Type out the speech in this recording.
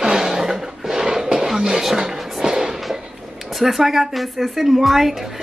on my shoulders. So that's why I got this. It's in white.